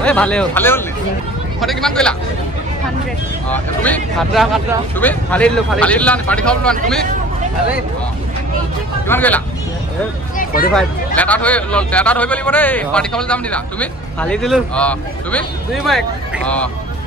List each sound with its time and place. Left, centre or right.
0.0 s speech: centre
3.4 s speech: centre
9.0 s speech: centre
10.3 s a sound: left
10.7 s speech: centre